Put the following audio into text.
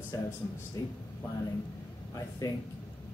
Have some estate planning. I think.